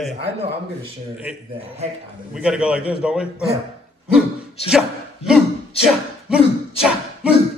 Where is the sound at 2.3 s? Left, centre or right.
Centre.